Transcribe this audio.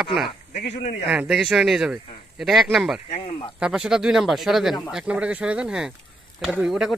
আপনার। দেখে শুনে নিয়ে যাবে। হ্যাঁ, দেখে শুনে নিয়ে যাবে। এটা এক নাম্বার। এক নাম্বার। তারপর সেটা দুই নাম্বার, সরে দেন। এক নাম্বারটাকে সরে দেন। হ্যাঁ, এটা দুই, ওটা।